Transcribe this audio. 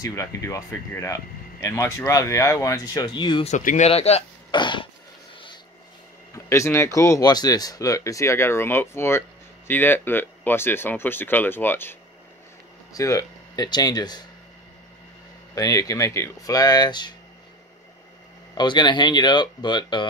See what I can do. I'll figure it out. And Moxie Riley, I wanted to show you something that I got. Isn't that cool? Watch this. Look, you see I got a remote for it. See that? Look, watch this. I'm gonna push the colors. Watch. See, look, it changes. Then you can make it flash. I was gonna hang it up, but